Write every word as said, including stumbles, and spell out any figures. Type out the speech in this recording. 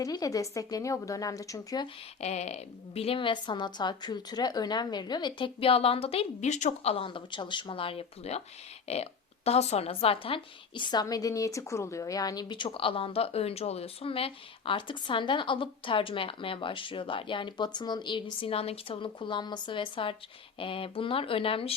Destekleniyor bu dönemde çünkü e, bilim ve sanata, kültüre önem veriliyor ve tek bir alanda değil, birçok alanda bu çalışmalar yapılıyor. E, daha sonra zaten İslam medeniyeti kuruluyor. Yani birçok alanda öncü oluyorsun ve artık senden alıp tercüme yapmaya başlıyorlar. Yani Batı'nın İbn Sina'nın kitabını kullanması vesaire, e, bunlar önemli.